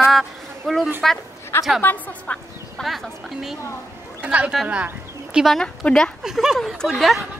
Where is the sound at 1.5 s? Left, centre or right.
Left.